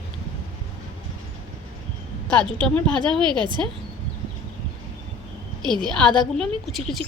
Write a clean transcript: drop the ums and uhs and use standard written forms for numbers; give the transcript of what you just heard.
কাজুটা আমার ভাজা হয়ে গেছে। এই যে আদাগুলো আমি কুচি কুচি।